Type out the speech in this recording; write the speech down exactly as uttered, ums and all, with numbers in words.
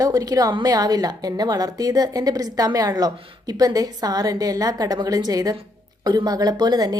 ഒരിക്കലും അമ്മയാവില്ല. എന്നെ വളർത്തിയത് എന്റെ ബ്രിജിത്താമ്മയാണല്ലോ. ഇപ്പം എന്തേ സാർ എന്റെ എല്ലാ കടമകളും ചെയ്ത് ഒരു മകളെപ്പോലെ തന്നെ.